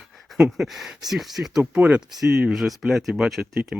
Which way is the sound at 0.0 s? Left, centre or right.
Centre.